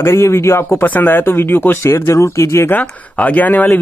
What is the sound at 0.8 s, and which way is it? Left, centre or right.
Speech, left.